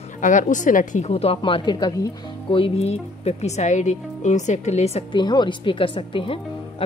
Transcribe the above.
अगर उससे ना ठीक हो तो आप मार्केट का भी कोई भी पेस्टिसाइड इंसेक्ट ले सकते हैं और स्प्रे कर सकते हैं।